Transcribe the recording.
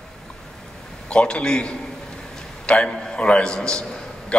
Quarterly time horizons.